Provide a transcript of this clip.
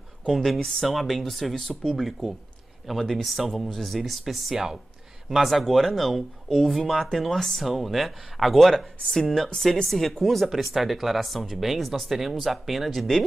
Com demissão a bem do serviço público. É uma demissão, vamos dizer, especial. Mas agora não, houve uma atenuação, né? Agora, se ele se recusa a prestar declaração de bens, nós teremos a pena de demissão.